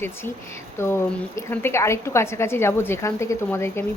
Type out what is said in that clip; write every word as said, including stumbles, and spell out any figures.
এসেছি। তো এখান থেকে আরেকটু কাছাকাছি যাব, যেখান থেকে তোমাদেরকে আমি।